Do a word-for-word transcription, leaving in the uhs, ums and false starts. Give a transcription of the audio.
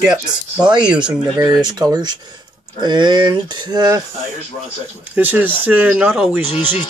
Depths by using the various colors. And uh, this is uh, not always easy.